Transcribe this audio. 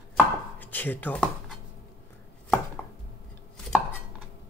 切刀。